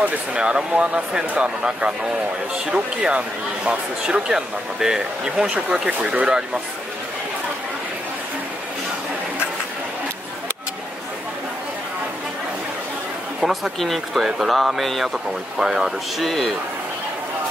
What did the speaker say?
はですね、アラモアナセンターの中の白木屋にいます。白木屋の中で日本食が結構いろいろあります。この先に行くと、ラーメン屋とかもいっぱいあるし、